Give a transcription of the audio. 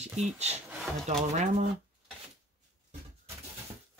Each at Dollarama.